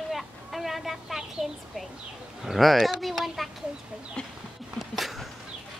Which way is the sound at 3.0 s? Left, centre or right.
Centre.